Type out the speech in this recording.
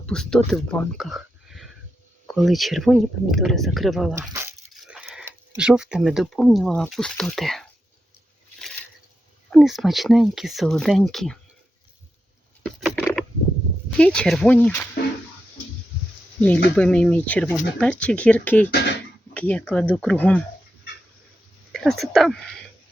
Пустоти в банках. Коли червоні помідори закривала, жовтими доповнювала пустоти. Вони смачненькі, солоденькі. І червоні. Мій любимий мій червоний перчик гіркий, який я кладу кругом. Красота.